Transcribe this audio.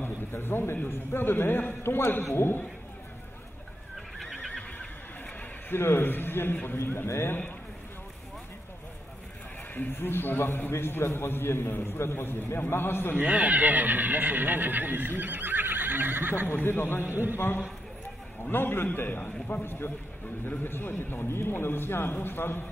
Qui était alezan, mais de son père de mère, Ton Alpo. C'est le sixième produit de la mère. Une souche où on va retrouver sous la troisième mère, Marathonien, encore marathonien, on le retrouve ici, qui s'est imposé dans un groupe 1 en Angleterre, un groupe 1 puisque les allocations étaient en livres. On a aussi un bon cheval.